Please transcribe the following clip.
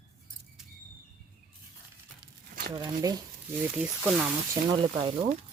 చూడండి, ఇవి తీసుకున్నాము చిన్న ఉల్లిపాయలు.